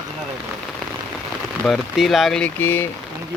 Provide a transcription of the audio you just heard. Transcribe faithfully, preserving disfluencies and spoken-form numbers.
भरती लागली की.